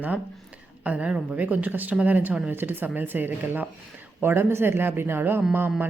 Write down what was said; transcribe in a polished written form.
அதனால் ரொம்பவே கொஞ்சம் கஷ்டமாக தான் இருந்துச்சு அவனை வச்சுட்டு சமையல் செய்கிறதுக்கெல்லாம். உடம்பு சரியில்லை அப்படின்னாலும் அம்மா அம்மா.